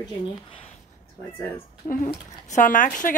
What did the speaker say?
Virginia. That's what it says. So I'm actually